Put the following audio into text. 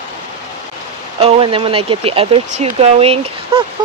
Oh, and then when I get the other two going,